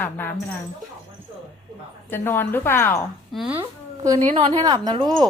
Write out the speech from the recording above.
อาบน้ำไหมนาง จะนอนหรือเปล่าหืมคืนนี้นอนให้หลับนะลูก